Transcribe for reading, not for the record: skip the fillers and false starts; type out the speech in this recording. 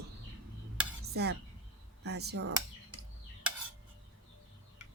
แซ่บ ป้าชอบ